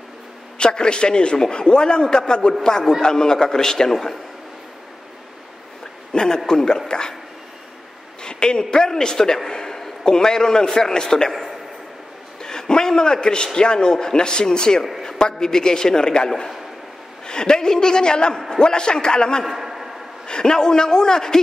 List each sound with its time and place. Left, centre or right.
0.6 s a man's voice: left; by 4.2 s centre
6.1 s a man's voice: left
6.9 s a sound: left
8.2 s a man's voice: left
12.4 s a sound: left
13.6 s speech: left
17.3 s speech: left
19.4 s a sound: centre
20.2 s speech: left